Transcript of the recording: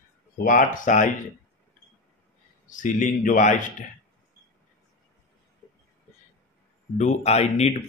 What size ceiling joist do I need?